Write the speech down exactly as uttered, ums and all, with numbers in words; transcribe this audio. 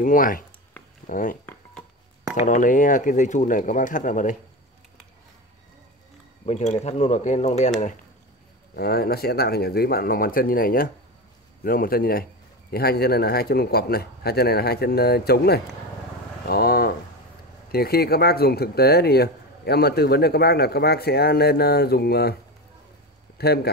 Ngoài. Đấy. Sau đó lấy cái dây chun này các bác thắt vào đây. Bình thường thì thắt luôn vào cái lông đen này này. Đấy, nó sẽ tạo thành ở dưới bạn lòng bàn chân như này nhá. Lòng bàn chân như này. Thì hai chân này là hai chân quặp này, hai chân này là hai chân trống này. Đó. Thì khi các bác dùng thực tế thì em tư vấn cho các bác là các bác sẽ nên dùng thêm cả.